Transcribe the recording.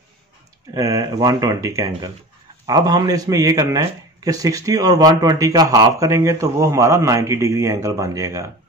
120 का एंगल। अब हमने इसमें ये करना है कि 60 और 120 का हाफ करेंगे तो वो हमारा 90 डिग्री एंगल बन जाएगा।